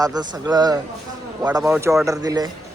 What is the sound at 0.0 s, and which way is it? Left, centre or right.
A man's voice, centre.